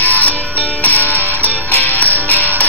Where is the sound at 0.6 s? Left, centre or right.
Right.